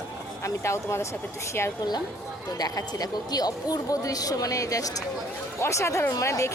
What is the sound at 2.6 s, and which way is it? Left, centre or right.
Speech, left.